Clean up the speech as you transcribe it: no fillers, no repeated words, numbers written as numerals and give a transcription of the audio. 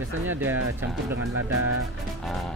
Biasanya dia campur dengan lada.